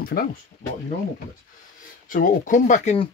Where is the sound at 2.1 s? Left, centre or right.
Left.